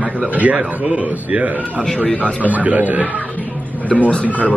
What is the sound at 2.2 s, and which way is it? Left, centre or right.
Speech, right.